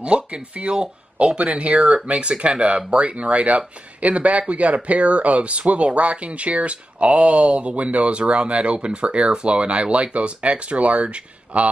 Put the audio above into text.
Look and feel open in here. It makes it kind of brighten right up. In the back, we got a pair of swivel rocking chairs. All the windows around that open for airflow, and I like those extra large